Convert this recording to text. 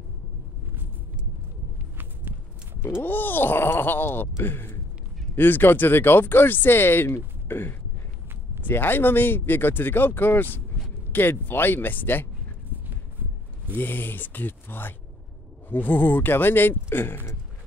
Oh, he's gone to the golf course then. Say hi, Mummy. We go to the golf course. Good boy, mister. Yes, good boy. Oh, come on then.